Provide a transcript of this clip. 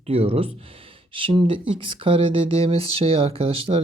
Diyoruz. Şimdi x kare dediğimiz şey arkadaşlar.